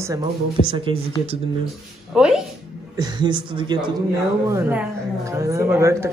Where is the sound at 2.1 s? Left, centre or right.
Centre.